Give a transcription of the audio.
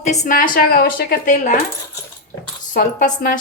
Smash ಆಗೋ ಅವಶ್ಯಕತೆ ಇಲ್ಲ, ಸ್ವಲ್ಪ ಸ್ಮ್ಯಾಶ್.